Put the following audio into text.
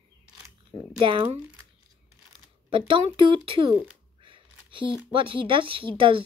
Down. But don't do two. What he does, he does.